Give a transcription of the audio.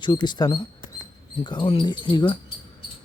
చూపిస్తాను. ఇంకా ఉంది ఇగో.